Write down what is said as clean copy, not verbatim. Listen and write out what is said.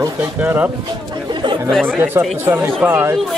Rotate that up, and then when it gets up to 75,